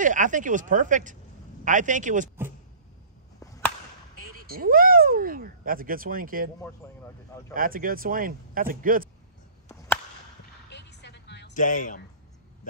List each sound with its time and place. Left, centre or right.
0.0 s speech: right
3.3 s chop: centre
4.2 s speech: right
6.8 s speech: centre
7.5 s speech: right
10.7 s a sound: left